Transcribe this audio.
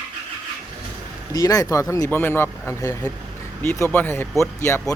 ดีนะให้ถอดส่ำนี้ บ่แม่นว่าอันให้ ดีตัวบ่ให้ปลดเกียร์ปลด